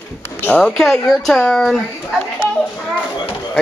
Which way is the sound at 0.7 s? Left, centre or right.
Centre.